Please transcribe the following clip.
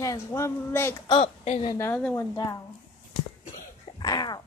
Has one leg up and another one down. Ow.